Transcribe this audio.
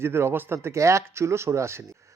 নিজেদের অবস্থান থেকে এক চুলও সরে আসেনি।